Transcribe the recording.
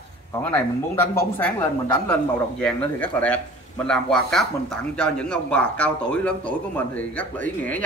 Còn cái này mình muốn đánh bóng sáng lên, mình đánh lên màu đồng vàng nữa thì rất là đẹp. Mình làm quà cáp mình tặng cho những ông bà cao tuổi lớn tuổi của mình thì rất là ý nghĩa nha.